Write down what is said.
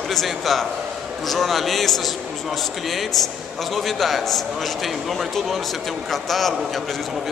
Apresentar para os jornalistas, para os nossos clientes, as novidades. Então a gente tem, normalmente todo ano você tem um catálogo que apresenta novidades.